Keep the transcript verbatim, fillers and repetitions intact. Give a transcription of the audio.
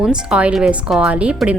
Spoons oil వేసుకోవాలి. ఇప్పుడు.